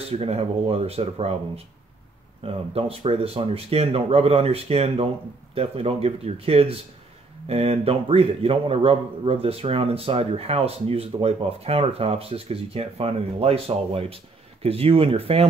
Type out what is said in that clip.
You're going to have a whole other set of problems. Don't spray this on your skin. Don't rub it on your skin. Definitely don't give it to your kids. And don't breathe it. You don't want to rub this around inside your house and use it to wipe off countertops just because you can't find any Lysol wipes. Because you and your family